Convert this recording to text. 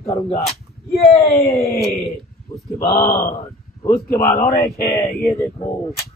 करूंगा। ये उसके बाद और एक है, ये देखो।